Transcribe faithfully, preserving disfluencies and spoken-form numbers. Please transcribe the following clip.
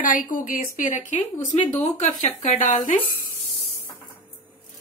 कढ़ाई को गैस पे रखें, उसमें दो कप शक्कर डाल दें।